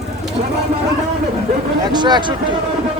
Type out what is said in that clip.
161।